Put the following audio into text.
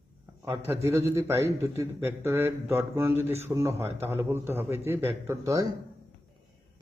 অর্থাৎ জিরো যদি পাই, দুটি ভেক্টরের ডট গুণন যদি শূন্য হয়, তাহলে বলতে হবে যে ভেক্টর দ্বয়।